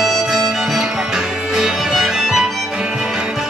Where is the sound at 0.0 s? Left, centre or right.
Centre.